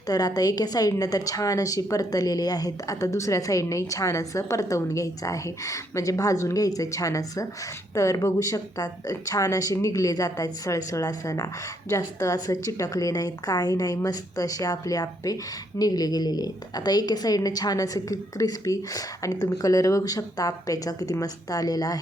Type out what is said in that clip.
तर आता एका साईडनं तर छान अशी परतलेले आहेत, आता दुसऱ्या साईडनंही छान असं परतवून घ्यायचं आहे, म्हणजे भाजून घ्यायचं छान असं. तर बघू शकतात छान असे निघले जात आहेत सळसळ असं ना, जास्त असं चिटकले नाहीत काही नाही, मस्त असे आपले आप्पे निघले गेलेले आहेत. आता एका साईडनं छान असं क्रिस्पी आणि तुम्ही कलर बघू शकता आप्प्याचा किती मस्त आलेला आहे.